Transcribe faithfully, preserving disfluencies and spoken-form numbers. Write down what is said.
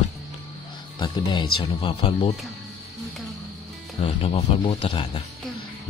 Ta cứ đè cho nó vào fastboot. Rồi nó vào fastboot ta thả ra.